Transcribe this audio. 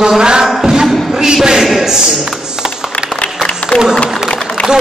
Dovrà più ripetersi. 1, 2.